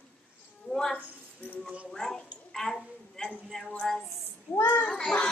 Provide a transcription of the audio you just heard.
One flew away, and then there was one.